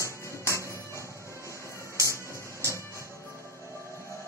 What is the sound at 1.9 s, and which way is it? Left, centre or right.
Music, right.